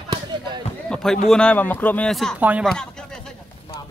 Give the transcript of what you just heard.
24ហើយបាទមកគ្រាប់នេះ6 point បាទ។